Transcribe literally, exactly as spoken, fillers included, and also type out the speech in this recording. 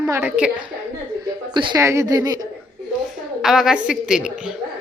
ಮಾಡೋಕ್ಕೆ ಖುಷಿಯಾಗಿದ್ದೀನಿ. ಆವಾಗ ಸಿಗ್ತೀನಿ.